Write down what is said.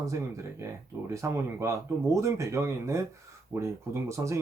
선생님들에게 또 우리 사모님과 또 모든 배경에 있는 우리 고등부 선생님.